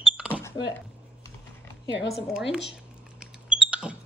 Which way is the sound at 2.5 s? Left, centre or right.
Centre.